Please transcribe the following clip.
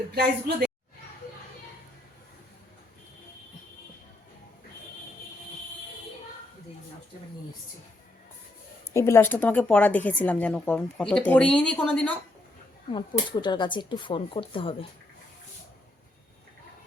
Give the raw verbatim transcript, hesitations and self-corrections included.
প্রাইসগুলো এই ব্লাউজটা আমি নিয়ে এসেছি। এই ব্লাউজটা তোমাকে পরা দেখেছিলাম যেন কোন এটা ফটোতে। পরিনি কোনোদিনও। আমার পুচকুটার কাছে একটু ফোন করতে হবে।